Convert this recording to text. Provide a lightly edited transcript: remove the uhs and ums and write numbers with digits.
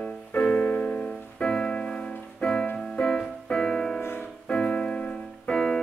(no speech)